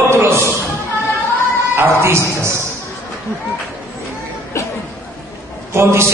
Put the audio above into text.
Otros artistas. Con